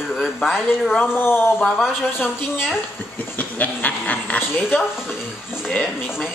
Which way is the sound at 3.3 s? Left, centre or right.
Left.